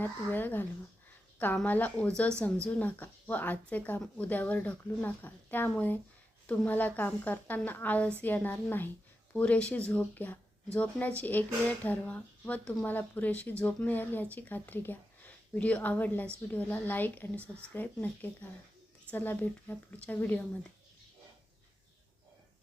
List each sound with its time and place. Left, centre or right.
0.0 s speech: left
9.3 s speech: centre